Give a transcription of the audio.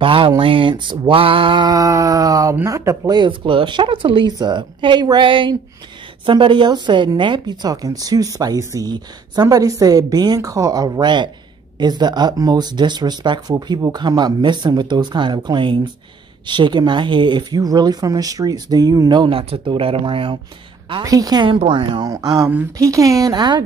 Bye, Lance. Wow. Not the Players Club. Shout out to Lisa. Hey, Ray. Somebody else said, Nappy talking too spicy. Somebody said, being called a rat is the utmost disrespectful. People come up missing with those kind of claims. Shaking my head. If you really from the streets, then you know not to throw that around. Pecan Brown. Pecan, I